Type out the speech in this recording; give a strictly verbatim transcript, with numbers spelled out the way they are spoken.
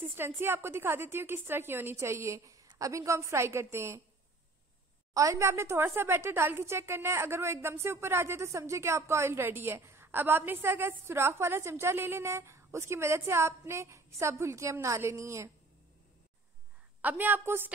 Consistency आपको दिखा देती हूँ किस तरह की होनी चाहिए। अब इनको हम फ्राई करते हैं। ऑयल में आपने थोड़ा सा बैटर डाल के चेक करना है, अगर वो एकदम से ऊपर आ जाए तो समझे कि आपका ऑयल रेडी है। अब आपने इस तरह का सुराख वाला चमचा ले लेना है, उसकी मदद से आपने सब फुल्कियाँ बना लेनी है। अब मैं आपको।